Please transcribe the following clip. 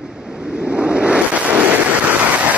(no speech)